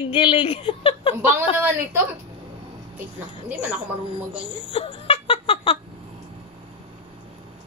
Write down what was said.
Gilig. Ang bango naman nito. Wait lang. Hindi man ako marunong maganyan.